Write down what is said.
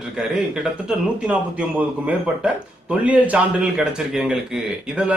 இருக்காரு. கிட்டத்தட்ட 149க்கும் மேற்பட்ட தொல்லியல் சான்றுகள் கிடைச்சிருக்கு எங்களுக்கு. இதுல